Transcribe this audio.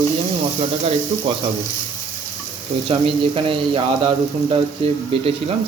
দিয়ে আমি মশলাটাকে আর একটু কষাবো। তো হচ্ছে আমি যেখানে এই আদা রসুনটা হচ্ছে বেটেছিলাম।